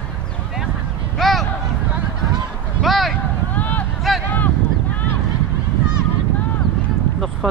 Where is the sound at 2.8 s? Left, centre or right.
Centre.